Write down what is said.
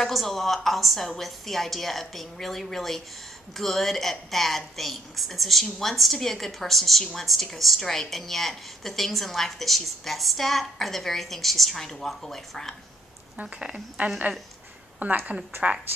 Struggles a lot also with the idea of being really, really good at bad things. And so she wants to be a good person, she wants to go straight, and yet the things in life that she's best at are the very things she's trying to walk away from. Okay, and on that kind of track,